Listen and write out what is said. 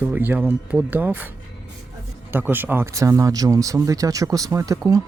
Я вам подав. Також акція на Johnson дитячу косметику.